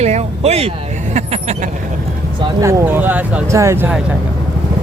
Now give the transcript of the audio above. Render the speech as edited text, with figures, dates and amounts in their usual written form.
แล้ว เฮ้ย สอนตัดตัวสอน ใช่ใช่ใช่ครับ